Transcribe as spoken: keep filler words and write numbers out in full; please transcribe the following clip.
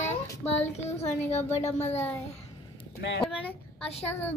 Barbecue खाने का बड़ा मजा आया। मैं मैंने अच्छा सा।